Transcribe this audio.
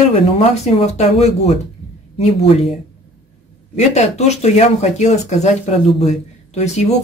Первый, но максимум во второй год, не более. Это то, что я вам хотела сказать про дубы. То есть его